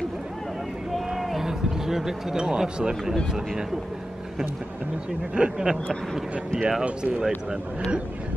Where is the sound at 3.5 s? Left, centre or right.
Centre.